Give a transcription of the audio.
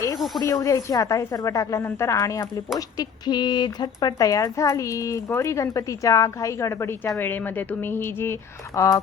एक उकडी येऊ द्यायची आता हे सर्व टाकल्यानंतर आणि आपली पौष्टिक खीर झटपट तयार झाली. गौरी गणपतीच्या घाई गडबडीच्या वेळेमध्ये तुम्ही ही जी